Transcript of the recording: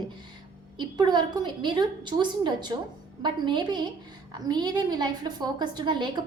ఇప్పుడు వరకు మీరు చూసిండొచ్చు, బట్ మేబీ మీరే మీ లైఫ్లో ఫోకస్డ్గా.